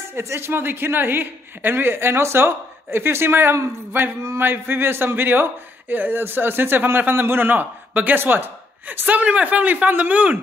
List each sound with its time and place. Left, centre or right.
0.1 s speech: right
0.5 s speech: right